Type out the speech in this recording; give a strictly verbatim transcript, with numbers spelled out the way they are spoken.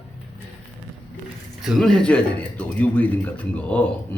등을 해줘야 되네. 또 유브이 등 같은 거.